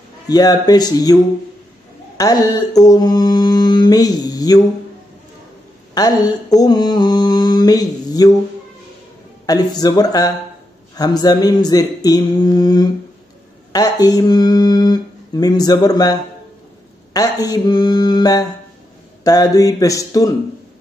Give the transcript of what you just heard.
ইয়া পেশ ইউ, আল উম্মিয়্যু, আল উম্মিয়্যু। আলিফ জবর আ, হামজা মিম জের ইম, আ ইম, মিম জবর মা, আ ইম্মা, তা দুই পেশ তুন।